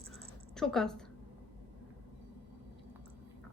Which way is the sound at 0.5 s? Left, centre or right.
Centre.